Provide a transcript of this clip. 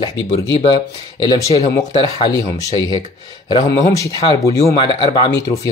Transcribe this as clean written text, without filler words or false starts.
الحبيب بورقيبة اللي مشى لهم واقترح عليهم الشيء هيك. راهم ما همش يتحاربوا اليوم على 4 متر في.